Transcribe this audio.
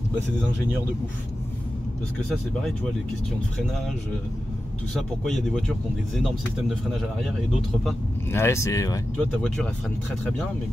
Bah, c'est des ingénieurs de ouf. Parce que ça, c'est pareil, tu vois, les questions de freinage, tout ça, pourquoi il y a des voitures qui ont des énormes systèmes de freinage à l'arrière et d'autres pas. Ouais, c'est ouais. Tu vois, ta voiture, elle freine très très bien, mais.